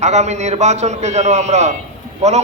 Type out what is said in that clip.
আগামী নির্বাচনকে যেন আমরা।